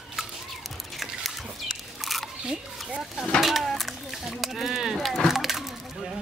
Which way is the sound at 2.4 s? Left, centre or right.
Right.